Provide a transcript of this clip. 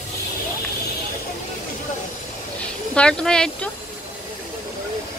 ধরো তো ভাইয়া একটু।